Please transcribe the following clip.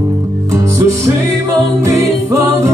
So shame on me for the